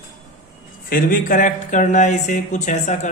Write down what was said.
फिर भी करेक्ट करना है इसे, कुछ ऐसा।